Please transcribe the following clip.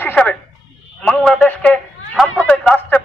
হিসেবে বাংলাদেশকে সাম্প্রদায়িক রাষ্ট্রে।